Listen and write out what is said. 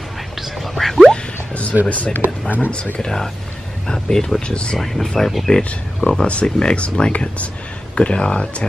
This is where we're sleeping at the moment. So we got our bed, which is like an inflatable bed. We've got all our sleeping bags and blankets. Got our towel.